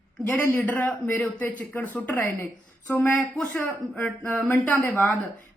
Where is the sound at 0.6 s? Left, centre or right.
Left.